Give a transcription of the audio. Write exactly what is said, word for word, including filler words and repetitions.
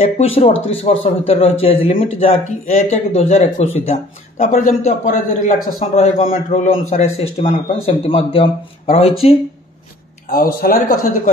ଏକୋଇଶରୁ ଅଠତିରିଶ ବର୍ଷ ଭିତରେ ରହିଛି ଏଜ୍ ଲିମିଟ୍ ଯାହାକି ଏକ ଏକ ଦୁଇ ହଜାର ଏକୋଇଶ ସୁଦ୍ଧା। ତାପରେ ଯେମିତି ଅପର ଏଜ୍ ରିଲାକ୍ସେସନ୍ ରହେ ଗଭର୍ଣ୍ଣମେଣ୍ଟ ରୁଲ୍ ଅନୁସାରେ S C S T ମାନଙ୍କ ପାଇଁ, ସେମିତି ମଧ୍ୟ ରହିଛି। ଆଉ ସାଲାରୀ କଥା ଯଦି।